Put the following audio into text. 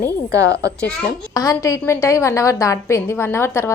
ఇంకా వచ్చేసినాం. అహాన్ ట్రీట్మెంట్ అయ్యి 1 అవర్ దాటిపోయింది. 1 అవర్ తర్వాత.